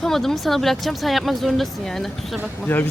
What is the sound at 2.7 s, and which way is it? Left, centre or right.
Speech, left.